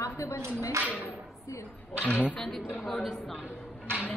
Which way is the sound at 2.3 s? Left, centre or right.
Centre.